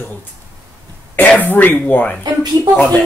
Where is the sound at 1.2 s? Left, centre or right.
Left.